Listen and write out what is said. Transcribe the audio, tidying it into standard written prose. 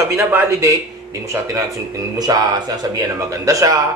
Binavalidate, hindi mo siya sinasabihan na maganda siya.